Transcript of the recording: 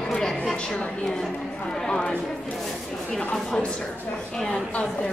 Put a picture in on, a poster and of their.